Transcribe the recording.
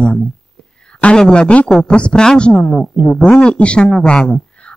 Але владику по-справжньому любили і шанували.